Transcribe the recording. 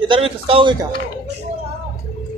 इधर भी खसकाओगे क्या?